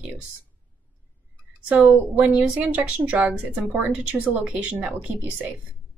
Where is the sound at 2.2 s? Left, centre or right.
Centre.